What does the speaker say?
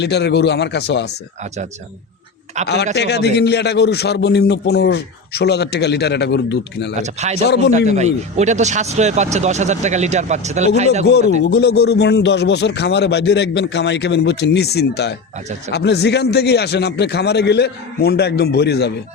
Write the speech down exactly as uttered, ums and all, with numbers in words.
লিটারের গরু আমার কাছেও আছে। আচ্ছা আচ্ছা, আপনার কাছেও আবার টাকা দিয়ে হবে। কিনলে একটা গরু সর্বনিম্ন পনেরো ষোলো হাজার টাকা লিটার একটা গরুর দুধ কিনা লাগে। আচ্ছা, ফায়দা কোনটাতে ভাই? সর্বনিম্ন। ওটা তো সাশ্রয় পাচ্ছে, দশ হাজার টাকা লিটার পাচ্ছে, তাহলে ফায়দা ওগুলো গরু, কোনটাতে? ওগুলো গরু মনে হয় দশ বছর খামারে বাইরে রাখবেন, কামাই খাবেন, বুঝছেন, নিশ্চিন্তায়। আচ্ছা আচ্ছা। আপনি যেখান থেকেই আসেন, আপনি খামারে গেলে মনটা একদম ভরে যাবে।